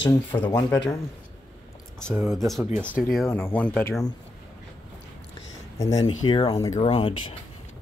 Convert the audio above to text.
For the one bedroom. So this would be a studio and a one bedroom. And then here on the garage,